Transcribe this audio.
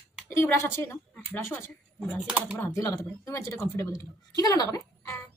এদিকে ব্রাশ আছে না, ব্রাশও আছে, ব্রাশ দিয়ে লাগাতে পারো, হাত দিয়ে লাগাতে পারো, তোমার যেটা কমফোর্টেবল। এটা কি কালার লাগাবে?